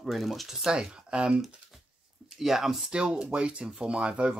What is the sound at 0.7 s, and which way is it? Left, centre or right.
Speech, centre.